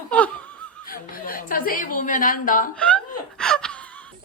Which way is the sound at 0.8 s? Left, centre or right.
Left.